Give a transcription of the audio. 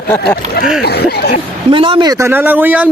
Manami tana languyan.